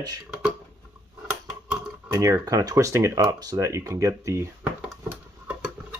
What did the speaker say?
And you're kind of twisting it up so that you can get the